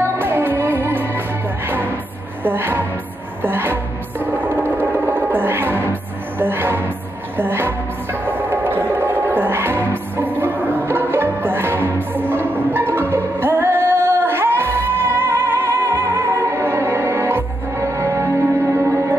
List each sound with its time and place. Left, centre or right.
0.0 s music: right
2.4 s a woman's voice: right
3.4 s music: right